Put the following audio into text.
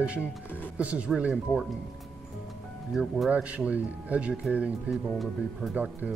This is really important. We're actually educating people to be productive.